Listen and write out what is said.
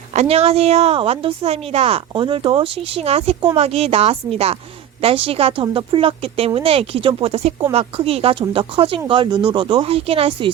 안녕하세요. 완도수산입니다. 오늘도 싱싱한 새꼬막이 나왔습니다. 날씨가 좀 더 풀렸기 때문에 기존보다 새꼬막 크기가 좀 더 커진 걸 눈으로도 확인할 수